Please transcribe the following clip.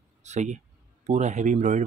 सही है, पूरा हैवी एम्ब्रॉयडरी।